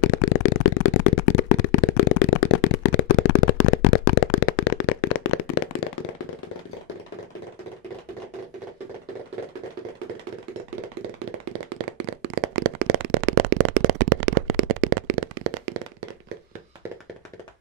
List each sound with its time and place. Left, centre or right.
0.0 s shuffling cards: left
9.9 s tap: right